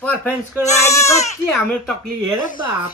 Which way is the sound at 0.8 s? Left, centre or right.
Centre.